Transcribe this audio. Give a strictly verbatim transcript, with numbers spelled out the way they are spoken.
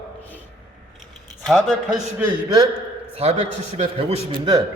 사백팔십에 이백, 사백칠십에 백오십인데.